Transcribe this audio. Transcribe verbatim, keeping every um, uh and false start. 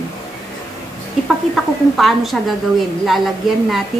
Ipakita ko kung paano siya gagawin. Lalagyan natin.